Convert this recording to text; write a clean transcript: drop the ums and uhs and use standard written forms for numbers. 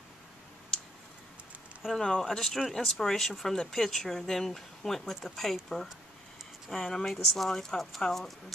I don't know, I just drew inspiration from the picture, then went with the paper. And I made this lollipop flower.